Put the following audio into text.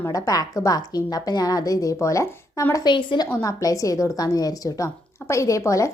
നമ്മുടെ പാക്ക് ബാക്കിയുണ്ട്. അപ്പോൾ ഞാനത് ഇതേപോലെ നമ്മുടെ ഫേസിൽ ഒന്ന് അപ്ലൈ ചെയ്ത് കൊടുക്കാമെന്ന് വിചാരിച്ചു കേട്ടോ. അപ്പോൾ ഇതേപോലെ.